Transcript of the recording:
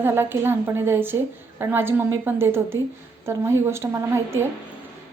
झाला की लहानपणी द्यायचे, कारण माझी मम्मी पण देत होती, तर मग ही गोष्ट मला माहिती आहे.